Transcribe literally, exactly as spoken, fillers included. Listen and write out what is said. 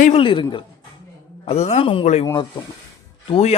நினைவில் இருங்கள், அதுதான் உங்களை உணர்த்தும். தூய.